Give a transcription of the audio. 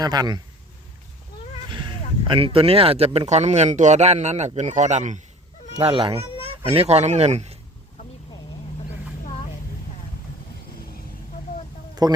5,000อันตัวนี้อาจจะเป็นคอน้ำเงินตัวด้านนั้นอาจเป็นคอดำ ด้านหลัง อันนี้คอน้ำเงิน เขามีแผลเขาโดนแผลที่คาง พวก